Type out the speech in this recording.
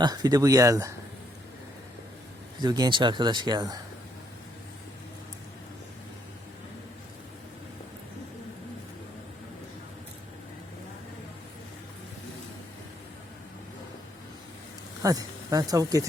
Hah, bir de bu geldi. Bir de bu genç arkadaş geldi. Hadi ben tavuk getir.